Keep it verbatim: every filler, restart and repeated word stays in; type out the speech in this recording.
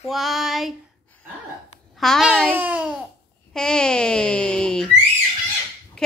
Y. Hi. Hey.